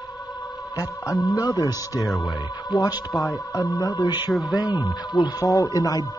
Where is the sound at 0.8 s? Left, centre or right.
Left.